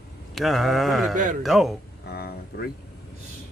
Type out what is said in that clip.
God, dope. 3.